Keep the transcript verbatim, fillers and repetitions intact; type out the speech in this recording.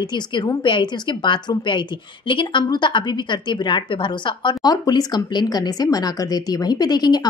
थी, उसके रूम पे आई थी, उसके बाथरूम पे आई थी। लेकिन अमृता अभी भी करती है विराट पे भरोसा और, और पुलिस कंप्लेन करने से मना कर देती है। वहीं पे देखेंगे।